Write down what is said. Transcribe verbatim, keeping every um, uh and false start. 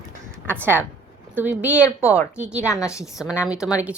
আচ্ছা, তুমি বিয়ের পর কি কি রান্না শিখছো? মানে আমি তোমার কিছু।